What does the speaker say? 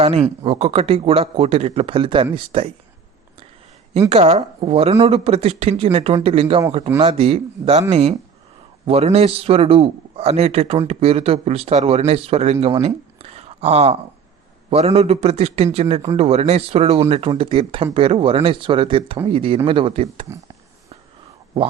కానీ ఒక్కొక్కటి కూడా కోటి రెట్ల ఫలితాన్ని ఇస్తాయి. ఇంకా వరుణుడు ప్రతిష్ఠించినటువంటి లింగం ఒకటి ఉన్నది. దాన్ని వరుణేశ్వరుడు అనేటటువంటి పేరుతో పిలుస్తారు, వరుణేశ్వర లింగం అని. ఆ వరుణుడు ప్రతిష్ఠించినటువంటి వరుణేశ్వరుడు ఉన్నటువంటి తీర్థం పేరు వరుణేశ్వర తీర్థం. ఇది 8వ తీర్థం.